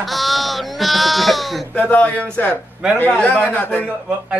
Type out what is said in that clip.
Oh no! Totoo yun, sir. Meron ba? Kailangan natin.